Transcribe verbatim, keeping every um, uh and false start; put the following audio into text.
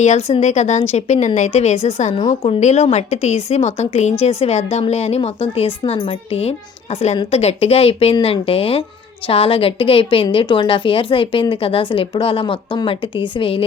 వేయాల్సిందే కదా అని చెప్పి నిన్నైతే వేసేసాను. కుండీలో మట్టి తీసి మొత్తం క్లీన్ చేసి వేద్దాంలే అని మొత్తం తీస్తున్నాను మట్టి. అసలు ఎంత గట్టిగా అయిపోయిందంటే చాలా గట్టిగా అయిపోయింది. Two and half years అయిపోయింది కదా, అసలు ఎప్పుడు అలా మొత్తం మట్టి తీసి వేయలేదు.